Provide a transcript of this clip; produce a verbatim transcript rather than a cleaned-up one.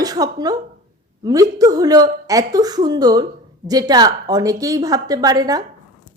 স্বপ্ন। মৃত্যু হলো এত সুন্দর যেটা অনেকেই ভাবতে পারে না।